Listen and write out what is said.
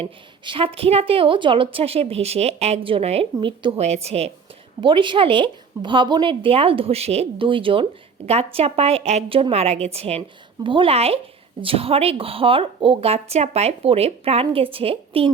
সাতক্ষীরাতেও জলোচ্ছ্বাসে ভেসে একজনের মৃত্যু হয়েছে। বরিশালে ভবনের দেয়াল ধসে দুইজন, গাছচাপায় একজন মারা গেছেন। ভোলায় ঝড়ে ঘর ও গাছচাপায় পড়ে প্রাণ গেছে ৩।